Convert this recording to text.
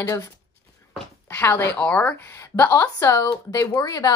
Of how they are, but also they worry about